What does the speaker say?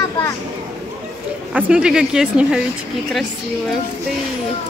А смотри, какие снеговички красивые. Ух ты.